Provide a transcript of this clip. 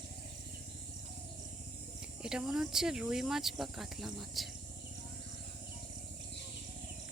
এটা মনে হচ্ছে রুই মাছ বা কাতলা মাছ।